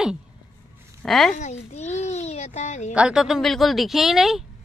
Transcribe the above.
हैं? कल तो तुम बिल्कुल दिखी ही नहीं।